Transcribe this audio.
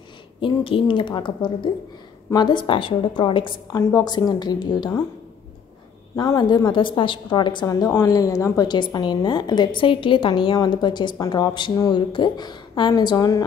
இன்றைக்கி நீங்கள் பார்க்க போகிறது mothers பேஷோட products unboxing and review தான். நான் வந்து மதர்ஸ் பேஷ் ப்ராடக்ட்ஸை வந்து ஆன்லைனில் தான் பர்ச்சேஸ் பண்ணியிருந்தேன். வெப்சைட்லேயே தனியாக வந்து பர்ச்சேஸ் பண்ணுற ஆப்ஷனும் இருக்குது. அமேசான்.